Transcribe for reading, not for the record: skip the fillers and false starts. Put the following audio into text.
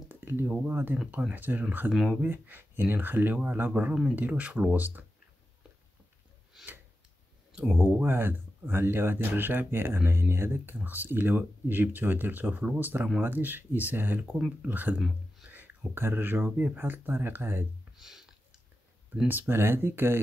اللي هو غادي نبقاو نحتاجو نخدمو به، يعني نخليوه على برا ما نديروش في الوسط، وهو هذا اللي غادي نرجع به أنا. يعني هذا كان خص الا جبتوه درتوه في الوسط راه ما غاديش يسهلكم الخدمة، وكنرجعوا به بحال الطريقة هذه. بالنسبة لهذيك.